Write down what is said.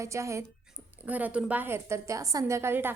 आहेत घरातून बाहेर, तर त्या संध्याकाळी.